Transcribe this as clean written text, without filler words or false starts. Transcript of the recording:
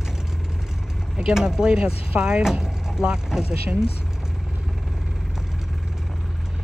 Again, the blade has 5 lock positions.